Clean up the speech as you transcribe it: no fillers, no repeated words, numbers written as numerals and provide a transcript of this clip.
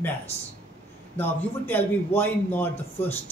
Mass. Now you would tell me why not the first